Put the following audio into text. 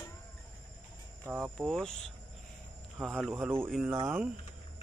Tapos, hahalu-haluin lang.